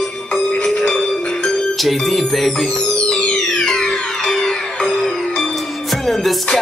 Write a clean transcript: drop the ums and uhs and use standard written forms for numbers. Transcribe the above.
JD, baby. Feeling the sky.